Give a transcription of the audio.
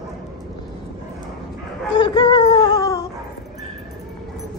Good girl.